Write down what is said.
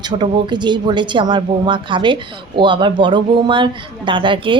ছোটো বউকে যেই বলেছি আমার বৌমা খাবে, ও আবার বড় বৌমার দাদাকে।